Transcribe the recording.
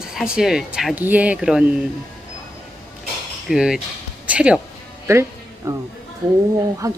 사실 자기의 그런 그 체력을 보호하기.